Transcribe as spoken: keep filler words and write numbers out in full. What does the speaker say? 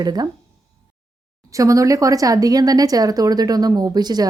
എടുക്കാം. ചുമന്നുള്ളി കുറച്ചധികം തന്നെ ചേർത്ത് കൊടുത്തിട്ടൊന്ന് മൂപ്പിച്ച്.